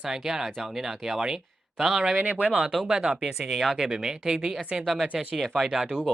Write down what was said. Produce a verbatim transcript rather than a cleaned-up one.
ဆိုင်ခဲ့ရတာကြောင့်နစ်နာခဲ့ရပါတယ်။ဗန်ဟာရိုင်ဘယ်နဲ့ပွဲမှာသုံးပတ်သာပြင်ဆင်ချိန်ရခဲ့ပေမဲ့ထိပ်သီးအဆင့်သတ်မှတ်ချက်ရှိတဲ့ fighter တူကို။